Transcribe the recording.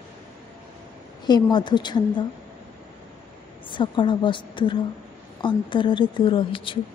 ହେ ମଧୁଛନ୍ଦ, ସକଳ ବସ୍ତୁର ଅନ୍ତରରେ ତୁ ରହିଛୁ।